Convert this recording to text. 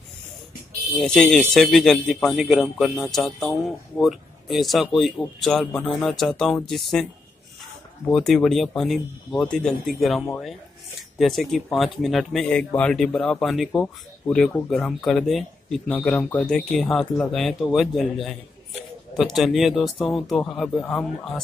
वैसे इससे भी जल्दी पानी गर्म करना चाहता हूँ और ऐसा कोई उपचार बनाना चाहता हूँ जिससे बहुत ही बढ़िया पानी बहुत ही जल्दी गर्म होए। जैसे कि 5 मिनट में एक बाल्टी भरा पानी को पूरे को गर्म कर दे, इतना गर्म कर दे कि हाथ लगाएं तो वह जल जाए। तो चलिए दोस्तों, तो अब हम।